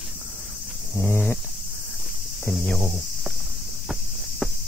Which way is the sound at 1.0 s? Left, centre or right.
Left.